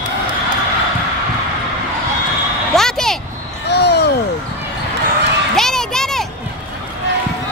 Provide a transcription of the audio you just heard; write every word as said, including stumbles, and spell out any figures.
Block it! Oh! Get it, get it!